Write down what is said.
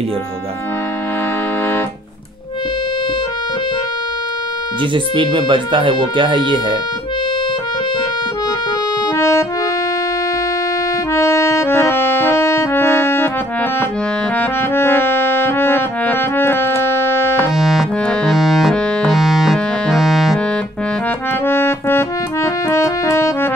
Clear होगा। जिस speed में बजता है वो क्या है, ये है।